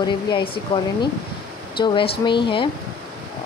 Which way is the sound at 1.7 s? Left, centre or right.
Centre.